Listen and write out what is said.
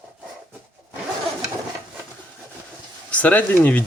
Всередині.